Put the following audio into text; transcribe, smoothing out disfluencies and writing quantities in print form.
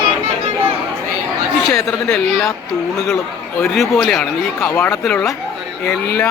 ഈ ക്ഷേത്രത്തിന്റെ എല്ലാ തൂണുകളും ഒരുപോലെയാണ്. ഈ കവാടത്തിലുള്ള എല്ലാ